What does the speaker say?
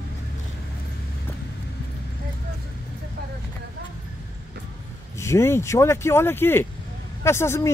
Gente, olha aqui, olha aqui. Essas meninas.